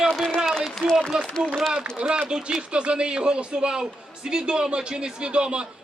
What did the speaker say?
Обирали цю обласну раду, ті, хто за неї голосував, свідомо чи несвідомо.